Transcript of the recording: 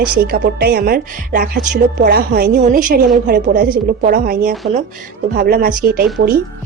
সেই কাপড়টাই আমার রাখা ছিল, পরা হয়নি। অনেক শাড়ি আমার ঘরে পরে আছে, সেগুলো পরা হয়নি এখনও। তো ভাবলাম আজকে এটাই পরি।